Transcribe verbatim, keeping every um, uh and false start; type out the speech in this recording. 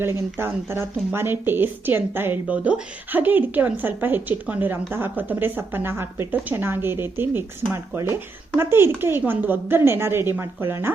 ಗಳಿಗಿಂತ ಒಂಥರ ತುಂಬಾ ಟೇಸ್ಟಿ ಅಂತ ಹೇಳ್ಬೋದು. ಹಾಗೆ ಇದಕ್ಕೆ ಒಂದು ಸ್ವಲ್ಪ ಹೆಚ್ಚಿಟ್ಕೊಂಡಿರೋಂತಹ ಕೊತ್ತಂಬರಿ ಸೊಪ್ಪನ್ನು ಹಾಕಿಬಿಟ್ಟು ಚೆನ್ನಾಗಿ ಈ ರೀತಿ ಮಿಕ್ಸ್ ಮಾಡ್ಕೊಳ್ಳಿ. ಮತ್ತು ಇದಕ್ಕೆ ಈಗ ಒಂದು ಒಗ್ಗರಣೆನ ರೆಡಿ ಮಾಡ್ಕೊಳ್ಳೋಣ.